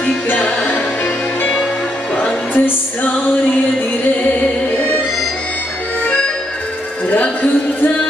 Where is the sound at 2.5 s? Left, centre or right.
Left.